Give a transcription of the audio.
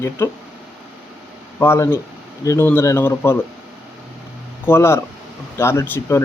Rate. పాలని 280 రూపాయలు. Kolar already చెప్పాను.